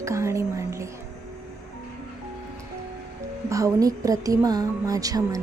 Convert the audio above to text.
कहाणी मांडली. भावनिक प्रतिमा माझ्या मनात.